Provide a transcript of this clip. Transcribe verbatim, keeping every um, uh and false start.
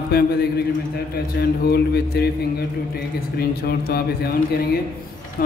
आपको यहाँ पर देखने को मिलता है touch and hold with three finger to take screenshot, तो आप इसे ऑन करेंगे।